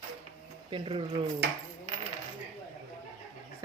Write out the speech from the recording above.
เป็นรูๆ